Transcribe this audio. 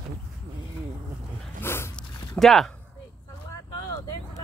Ya. Sí, saludos a todos.